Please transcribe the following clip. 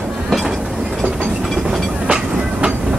(no speech)